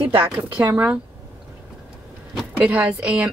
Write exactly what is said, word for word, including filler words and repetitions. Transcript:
Backup camera. It has A M.